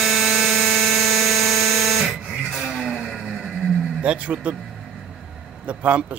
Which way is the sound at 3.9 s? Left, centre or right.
Right.